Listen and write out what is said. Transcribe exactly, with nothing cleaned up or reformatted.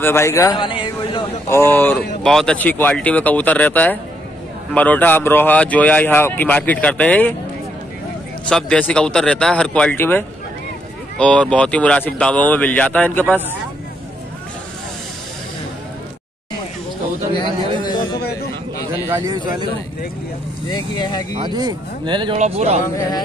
भाई का और बहुत अच्छी क्वालिटी में कबूतर रहता है। मरोठा, अमरोहा, जोया यहाँ की मार्केट करते हैं। ये सब देसी कबूतर रहता है हर क्वालिटी में और बहुत ही मुनासिब दामों में मिल जाता है इनके पास। जोड़ा पूरा।